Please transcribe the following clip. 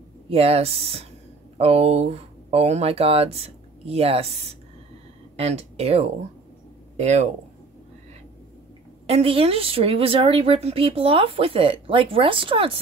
Yes. Oh my gods. Yes. And ew. Ew. And the industry was already ripping people off with it. Like restaurants.